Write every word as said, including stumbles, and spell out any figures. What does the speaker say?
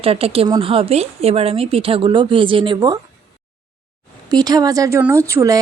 ব্যাটারটা কেমন হবে। এবার আমি পিঠাগুলো ভেজে নেব। পিঠা ভাজার জন্য চুলায়।